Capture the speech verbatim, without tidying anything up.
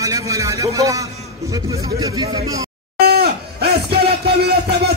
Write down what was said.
Voilà, voilà, voilà, représentez vivement. Est-ce que la communauté